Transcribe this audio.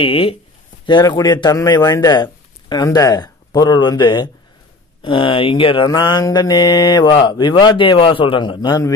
சேரக்கூடிய தன்மை வாய்ந்த அந்த பொருள் வந்து இங்கே ரணாங்கனேவா விவாதேவா சொல்றாங்க. நான்.